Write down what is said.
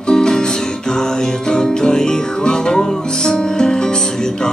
Светает от твоих волос, светает.